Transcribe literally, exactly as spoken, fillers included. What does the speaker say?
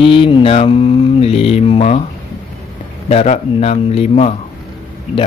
enam lima darab enam lima.